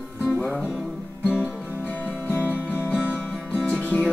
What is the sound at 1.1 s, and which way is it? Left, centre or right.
Music, centre.